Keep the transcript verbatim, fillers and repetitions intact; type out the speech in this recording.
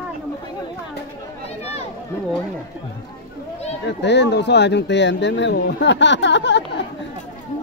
Tiền đâu sao trong tiền bên mấy bộ.